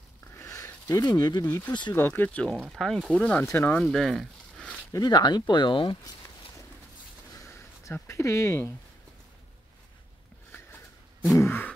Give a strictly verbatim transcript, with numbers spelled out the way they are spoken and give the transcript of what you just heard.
내린 얘들이 이쁠 수가 없겠죠. 다행히 골은 안 채나왔는데 얘들이 안 이뻐요. 자, 필이.